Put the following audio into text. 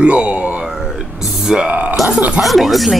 Lords. That's the Time Lords.